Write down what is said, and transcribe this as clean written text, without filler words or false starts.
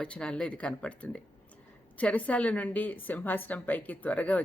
వచనాల్లో ఇది కనపడుతుంది. చెరసాల నుండి సింహాసనం పైకి త్వరగా.